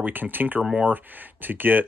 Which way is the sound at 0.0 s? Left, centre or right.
Right.